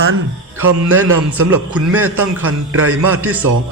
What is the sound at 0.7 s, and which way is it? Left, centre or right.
A man's voice, right.